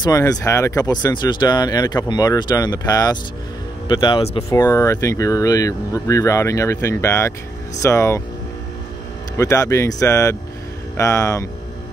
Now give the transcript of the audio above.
This one has had a couple sensors done and a couple motors done in the past, but that was before I think we were really rerouting everything back. So with that being said,